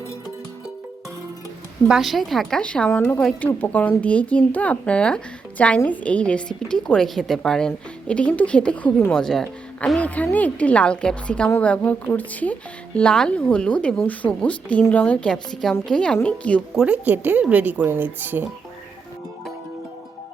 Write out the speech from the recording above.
বাসায় থাকা সামান্য কয়েকটি উপকরণ দিয়েই কিন্তু আপনারা চাইনিজ এই রেসিপিটি করে খেতে পারেন। এটি কিন্তু খেতে খুবই মজার। আমি এখানে একটি লাল ক্যাপসিকামও ব্যবহার করছি। লাল, হলুদ এবং সবুজ তিন রঙের ক্যাপসিকামকেই আমি কিউব করে কেটে রেডি করে নিচ্ছি।